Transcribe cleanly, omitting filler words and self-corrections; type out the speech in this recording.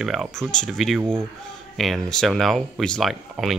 Output to the video wall, and so now we select only.